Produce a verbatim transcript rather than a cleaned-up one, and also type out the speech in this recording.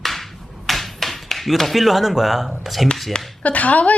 이거 다 필로 하는 거야. 다 재밌지. 그 다.